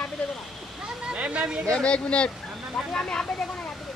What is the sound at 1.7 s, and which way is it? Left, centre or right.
Speech, left.